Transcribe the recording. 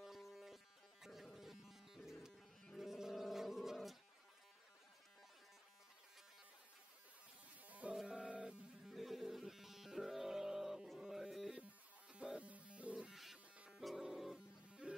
Побежала, побежала и подушку.